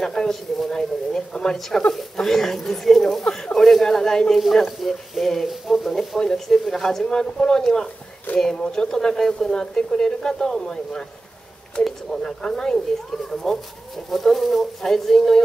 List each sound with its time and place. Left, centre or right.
0.0 s a sound: centre
0.3 s speech: centre
4.4 s speech: centre
7.1 s speech: centre
12.4 s speech: centre